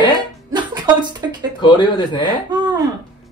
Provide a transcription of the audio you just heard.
なんか落ちたけど。これをですね。うん。